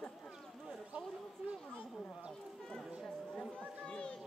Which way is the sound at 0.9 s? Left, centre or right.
Right.